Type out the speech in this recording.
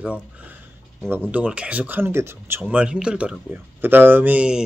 뭔가 운동을 계속 하는 게 정말 힘들더라고요. 그 다음이